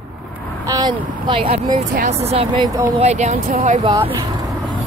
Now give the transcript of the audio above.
And like, I've moved houses, I've moved all the way down to Hobart.